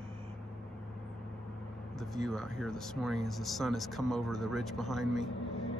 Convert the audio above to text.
The view out here this morning as the sun has come over the ridge behind me.